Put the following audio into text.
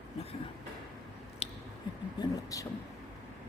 นะคะ ให้เพื่อนๆรับชม